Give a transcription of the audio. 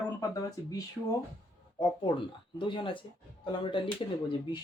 অনুপাত দেওয়া আছে বিশু ও অপর্ণা দুজন আছে, তাহলে আমরা এটা লিখে নেবো যে বিশু।